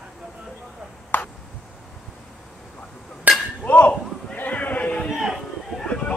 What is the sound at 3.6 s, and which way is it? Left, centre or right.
Clink, left.